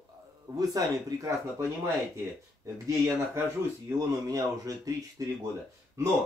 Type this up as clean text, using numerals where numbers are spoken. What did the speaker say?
Вы сами прекрасно понимаете, где я нахожусь, и он у меня уже 3-4 года. Но